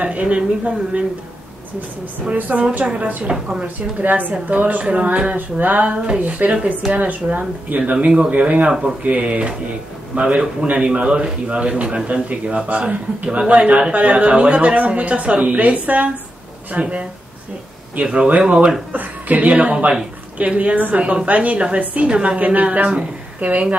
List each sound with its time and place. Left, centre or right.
0.0 s a man's voice: right
2.2 s a woman's voice: right
5.9 s a man's voice: centre
6.1 s a man's voice: right